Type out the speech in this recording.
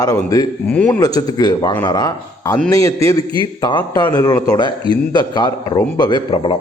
வந்து 3 லட்சத்துக்கு வாங்கினாராம். அன்னைய தேதிக்கு டாடா நிறுவனத்தோட இந்த கார் ரொம்பவே பிரபலம்.